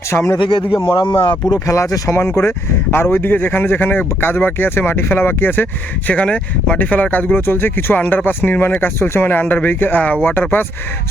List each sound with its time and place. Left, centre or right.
0.1 s speech: left
0.3 s speech: left
0.8 s speech: left
1.5 s speech: left
6.1 s speech: centre